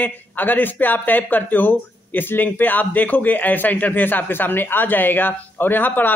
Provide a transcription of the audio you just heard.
अगर इस पे आप टाइप करते हो, इस लिंक पे आप देखोगे ऐसा इंटरफेस आपके सामने आ जाएगा और यहाँ पर।